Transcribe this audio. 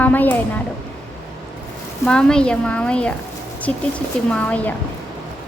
మామయ్య అయినాడు. మామయ్య మామయ్య, చిట్టి చిట్టి మామయ్య.